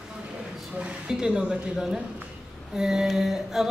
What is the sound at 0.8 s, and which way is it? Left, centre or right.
A woman's voice, centre.